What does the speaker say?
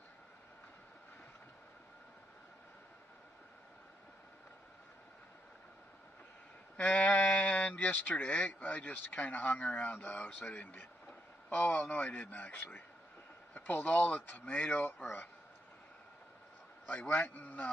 And yesterday, I just kind of hung around the house. I didn't get... Oh, well, no, I didn't actually. I pulled all the tomato, or I went and